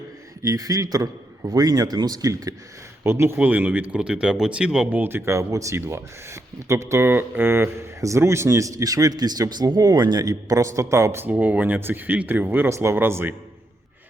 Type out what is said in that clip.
І фільтр вийняти, ну скільки? Одну хвилину відкрутити або ці два болтика, або ці два. Тобто зручність і швидкість обслуговування, і простота обслуговування цих фільтрів виросла в рази.